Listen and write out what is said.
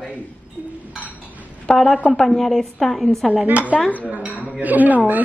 Para acompañar esta ensaladita. No,